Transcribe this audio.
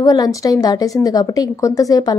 Lunch time దాటేసింది కాబట్టి ఇంకొంతసేపు.